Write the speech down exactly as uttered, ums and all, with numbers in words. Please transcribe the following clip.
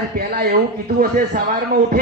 પેલા એવું કીધું હશે, સવારમાં ઉઠે.